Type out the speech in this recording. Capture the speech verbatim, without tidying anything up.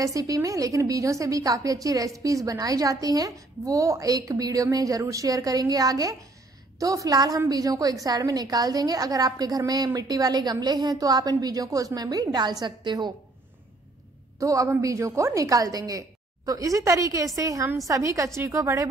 Recipe में, लेकिन बीजों से भी काफ़ी अच्छी रेसिपीज बनाई जाती हैं, वो एक वीडियो में ज़रूर शेयर करेंगे आगे। तो फिलहाल हम बीजों को एक साइड में निकाल देंगे। अगर आपके घर में मिट्टी वाले गमले हैं तो आप इन बीजों को उसमें भी डाल सकते हो। तो अब हम बीजों को निकाल देंगे। तो इसी तरीके से हम सभी कचरी को बड़े।